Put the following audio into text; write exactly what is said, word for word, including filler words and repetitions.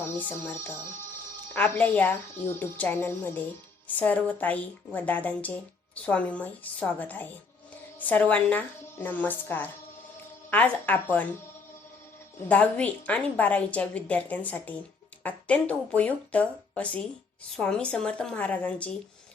स्वामी समर्थ. आपल्या या यूट्यूब चॅनलमध्ये सर्व ताई व दादांचे स्वामीमय स्वागत आहे. सर्वांना नमस्कार. आज आपण दहावी आणि बारावीच्या विद्यार्थ्यांसाठी अत्यंत उपयुक्त अशी स्वामी समर्थ महाराजांची.